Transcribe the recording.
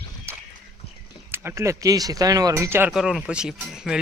એટલે જ કહે છે, ત્રણ વાર વિચાર કરો ને પછી.